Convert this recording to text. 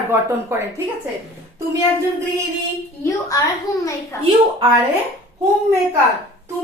গঠন করে, ঠিক আছে? তুমি একজন গৃহিণী। You are a homemaker. You are a home maker. তুমি।